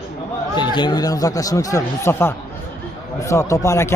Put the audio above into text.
Tehlikeli bölgeden uzaklaştırmak istiyor. Mustafa. Mustafa top hala.